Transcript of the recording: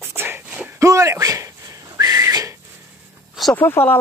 Só foi falar.